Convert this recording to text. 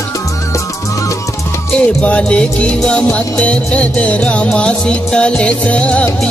ඒ බාලේ කිව්වා මතකද රාමා සීතා ලෙස අපි.